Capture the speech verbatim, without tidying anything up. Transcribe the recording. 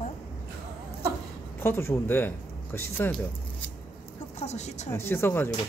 파도 좋은데 그거 씻어야 돼요. 흙 파서 씻어야 돼요? 씻어가지고.